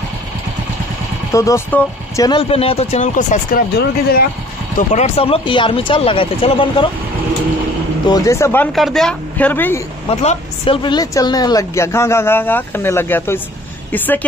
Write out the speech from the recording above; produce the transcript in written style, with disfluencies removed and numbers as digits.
तो दोस्तों चैनल पे नया तो चैनल को सब्सक्राइब जरूर कीजिएगा। तो फटाफट से हम लोग ये आर्मीचर लगाते, चलो बंद करो। तो जैसे बंद कर दिया फिर भी मतलब सेल्फ रिलीज चलने लग गया, घा घा घा घा करने लग गया। तो इससे क्या।